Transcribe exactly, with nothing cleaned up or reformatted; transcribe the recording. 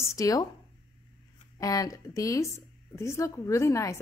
Steel. And these, these look really nice.